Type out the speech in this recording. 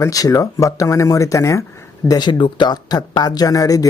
ছিল। বর্তমানে মরিতানিয়া দেশে ঢুকতে অর্থাৎ 5 জানুয়ারি।